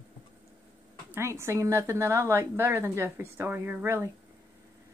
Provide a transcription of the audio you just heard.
I ain't seen nothing that I like better than Jeffree Star here, really.